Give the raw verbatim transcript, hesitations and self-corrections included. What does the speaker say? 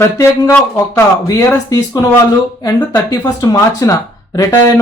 ప్రత్యేకంగా ఒక విఆర్ఎస్ తీసుకున్న వాళ్ళు and thirty first మార్చిన రిటైర్ అయిన.